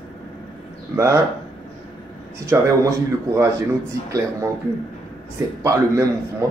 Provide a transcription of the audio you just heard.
Ben, si tu avais au moins eu le courage de nous dire clairement que c'est pas le même mouvement.